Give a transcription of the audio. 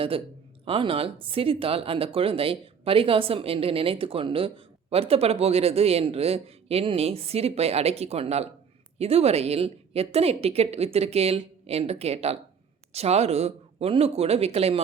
ஆனால் சிரித்தால் அந்த குழந்தை பரிகாசம் என்று நினைத்து கொண்டு வருத்தப்பட போகிறது என்று எண்ணி சிரிப்பை அடக்கி கொண்டாள். இதுவரையில் எத்தனை டிக்கெட் வித்திருக்கேள் என்று கேட்டாள். சாரு, ஒன்று கூட விற்கலைமா.